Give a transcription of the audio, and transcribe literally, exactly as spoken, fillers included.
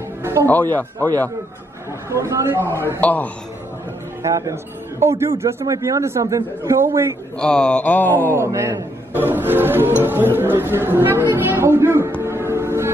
Oh, yeah. Oh, yeah. Oh. Happens. Oh, dude, Justin might be onto something. Oh, wait. Uh, oh, oh, man. Oh, dude.